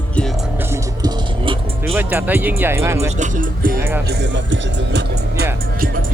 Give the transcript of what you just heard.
ถือว่าจัดได้ยิ่งใหญ่มากเลย นะครับ เนี่ย